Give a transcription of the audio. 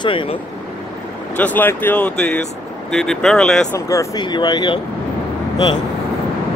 Trainer. Just like the old days. The barrel has some graffiti right here. Huh.